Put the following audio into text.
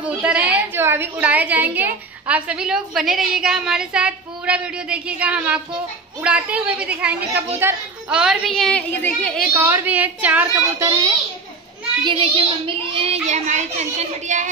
कबूतर हैं जो अभी उड़ाए जाएंगे। आप सभी लोग बने रहिएगा हमारे साथ, पूरा वीडियो देखिएगा। हम आपको उड़ाते हुए भी दिखाएंगे। कबूतर और भी हैं, ये देखिए एक और भी है, 4 कबूतर हैं। ये देखिए मम्मी लिए हैं, ये हमारी चंचल बिटिया है।